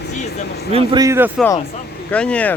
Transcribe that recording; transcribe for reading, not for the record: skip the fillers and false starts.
З'їздимо ж. Він приїде сам. Сам? Звісно.